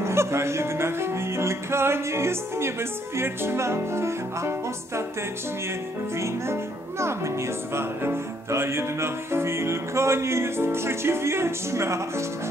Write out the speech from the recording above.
Ta jedna chwilka nie jest niebezpieczna, a ostatecznie winę na mnie zwal. Ta jedna chwilka nie jest przecie wieczna.